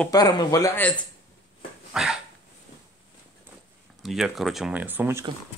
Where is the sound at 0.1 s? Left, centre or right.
Centre.